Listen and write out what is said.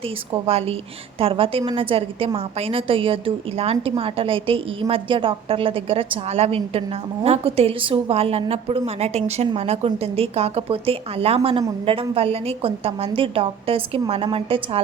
తీసుకోవాలి, తర్వాత ఏమన్నా జరిగితే మా పైన తొయ్యొద్దు, ఇలాంటి మాటలు అయితే ఈ మధ్య డాక్టర్ల దగ్గర చాలా వింటున్నాము. నాకు తెలుసు వాళ్ళు అన్నప్పుడు మన టెన్షన్ మనకుంటుంది. కాకపోతే అలా మనం ఉండడం వల్లనే కొంతమంది డాక్టర్స్కి మనమంటే చాలా.